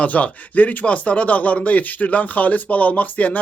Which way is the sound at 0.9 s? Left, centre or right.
Left.